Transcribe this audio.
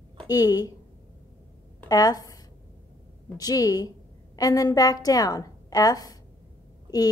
E, F, G, and then back down, F, E,